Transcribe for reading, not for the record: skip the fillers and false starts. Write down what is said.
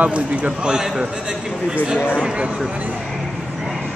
Probably be a good place to get a picture.